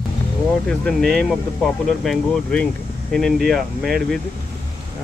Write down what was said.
What is the name of the popular mango drink in India made with